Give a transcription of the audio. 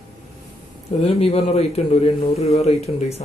ഇതിനും ഈ പറഞ്ഞ റേറ്റ് ഉണ്ട്, ഒരു 800 രൂപ റേറ്റ് ഉണ്ട് ഈ സാധനം.